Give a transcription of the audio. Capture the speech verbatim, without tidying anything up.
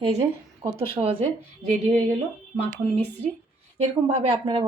এই যে কত সহজে রেডি হয়ে গেল মাখন মিশ্রি। এরকমভাবে আপনারা।